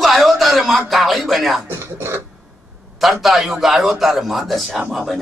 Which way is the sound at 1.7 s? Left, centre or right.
Right.